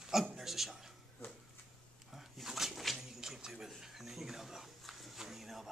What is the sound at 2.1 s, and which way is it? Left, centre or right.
Bird, centre.